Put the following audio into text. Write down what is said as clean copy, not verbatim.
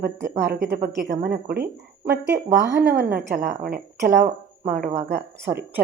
ಆರೋಗ್ಯದ ಬಗ್ಗೆ ಗಮನ ಕೊಡಿ. ಮತ್ತು ವಾಹನವನ್ನು ಚಲಾವಣೆ ಮಾಡುವಾಗ, ಸಾರಿ.